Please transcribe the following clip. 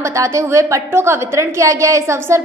बताते हुए पट्टों का वितरण किया गया। इस अवसर।